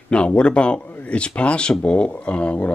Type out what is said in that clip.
Now, what about, it's possible, what